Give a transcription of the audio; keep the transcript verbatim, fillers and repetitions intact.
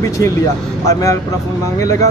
भी छीन लिया और मैं अपना फ़ोन मांगने लगा।